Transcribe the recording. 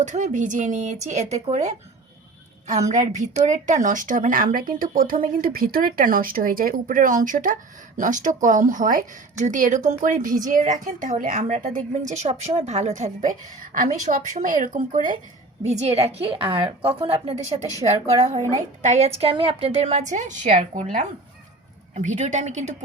প্রথমে ভিজিয়ে নিয়েছি, এতে করে আমড়ার ভিতরেরটা নষ্ট হবে না। আমরা কিন্তু প্রথমে কিন্তু ভিতরেরটা নষ্ট হয়ে যায়, উপরের অংশটা নষ্ট কম হয়। যদি এরকম করে ভিজিয়ে রাখেন তাহলে আমড়াটা দেখবেন যে সবসময় ভালো থাকবে। আমি সবসময় এরকম করে ভিজিয়ে রাখি, আর কখনো আপনাদের সাথে শেয়ার করা হয় নাই, তাই আজকে আমি আপনাদের মাঝে শেয়ার করলাম ভিডিওটা। আমি কিন্তু।